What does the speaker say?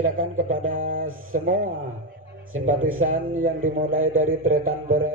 Silakan kepada semua simpatisan yang dimulai dari Tretan Bore.